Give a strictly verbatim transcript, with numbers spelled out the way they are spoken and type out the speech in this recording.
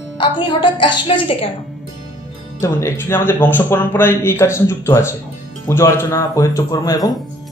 আপনি হঠাৎ অ্যাস্ট্রোলজিতে কেন? দেখুন, অ্যাকচুয়ালি আমাদের বংশ পরম্পরায় এই কাজের সঙ্গে যুক্ত আছে, পুজো অর্চনা, পবিত্র কর্ম এবং।